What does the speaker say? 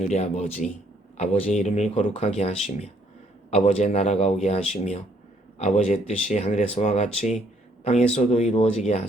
우리 아버지, 아버지의 이름을 거룩하게 하시며 아버지의 나라가 오게 하시며 아버지의 뜻이 하늘에서와 같이 땅에서도 이루어지게.